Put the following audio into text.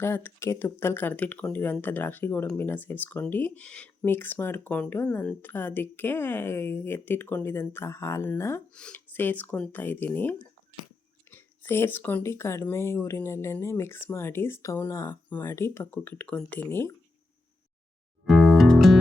ಅದಕ್ಕೆ ತುಪ್ಪದಲ್ಲಿ ಕರ್ದಿಟ್ಕೊಂಡಿರೋಂಥ ದ್ರಾಕ್ಷಿ ಗೋಡಂಬಿನ ಸೇರಿಸ್ಕೊಂಡು ಮಿಕ್ಸ್ ಮಾಡಿಕೊಂಡು ನಂತರ ಅದಕ್ಕೆ ಎತ್ತಿಟ್ಕೊಂಡಿದ್ದಂಥ ಹಾಲನ್ನ ಸೇರಿಸ್ಕೊತಾ ಇದ್ದೀನಿ. ಸೇರಿಸ್ಕೊಂಡು ಕಡಿಮೆ ಊರಿನಲ್ಲೇ ಮಿಕ್ಸ್ ಮಾಡಿ ಸ್ಟೌವ್ನ ಆಫ್ ಮಾಡಿ ಪಕ್ಕಕ್ಕೆ ಇಟ್ಕೊತೀನಿ.